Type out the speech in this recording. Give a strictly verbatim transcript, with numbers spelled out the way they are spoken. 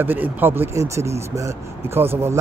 And public entities, man, because of a